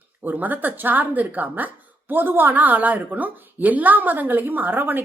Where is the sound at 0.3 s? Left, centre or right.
Right.